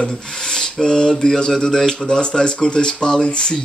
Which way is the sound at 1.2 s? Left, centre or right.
Left.